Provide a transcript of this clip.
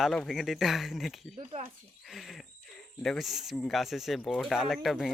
ডালও ভেঙে দিতে হয় নাকি? দুটো আছে। দেখো গাছে সে বড় ডাল একটা ভেঙে।